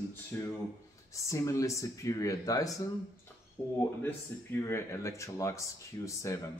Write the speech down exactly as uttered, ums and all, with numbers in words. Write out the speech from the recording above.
To similarly superior Dyson or less superior Electrolux Q seven.